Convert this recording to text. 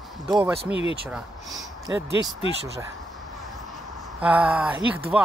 До 8 вечера. Это 10 тысяч уже. Их два.